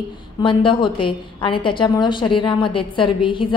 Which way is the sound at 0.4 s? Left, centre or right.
Left.